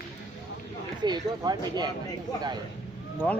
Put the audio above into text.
สี่ตัวถอยไปแยกได้ บ่